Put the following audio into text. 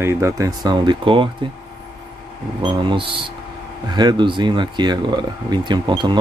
Aí da tensão de corte. Vamos reduzindo aqui agora, 21.9.